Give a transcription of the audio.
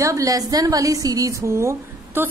जब less than वाली series हो तो।